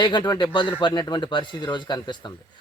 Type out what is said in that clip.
అనేకటువంటి ఇబ్బందులు పడినటువంటి పరిస్థితి రోజు కనిపిస్తుంది.